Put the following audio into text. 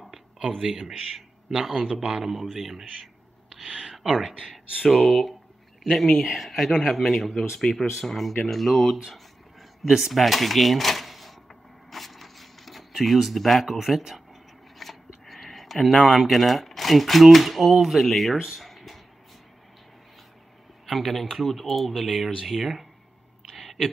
Of the image, not on the bottom of the image. All right, so I don't have many of those papers, so I'm gonna load this back again to use the back of it. And now I'm gonna include all the layers. I'm gonna include all the layers here.